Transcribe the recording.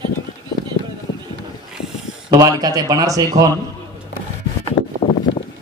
ᱱᱚᱣᱟ ᱞᱮᱠᱟᱛᱮ ᱵᱟᱱᱟᱨ ᱥᱮᱫ ᱠᱷᱚᱱ।